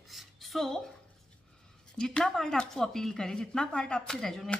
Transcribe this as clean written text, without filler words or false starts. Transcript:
सो जितना पार्ट आपको अपील करे, जितना पार्ट आपसे रेजोनेट।